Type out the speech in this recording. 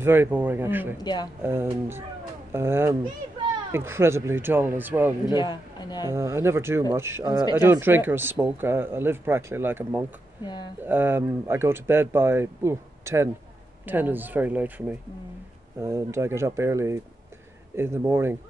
Very boring, actually. Yeah. And I am incredibly dull as well, you know. Yeah, I know. I never do much. I don't drink or smoke. I live practically like a monk. Yeah. I go to bed by 10. 10 is very late for me. And I get up early in the morning.